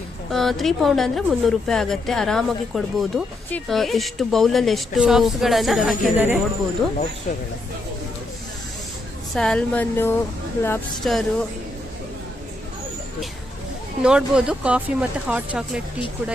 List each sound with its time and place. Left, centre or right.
0.3 s speech: centre
7.3 s speech: left
9.3 s speech: centre
14.0 s speech: centre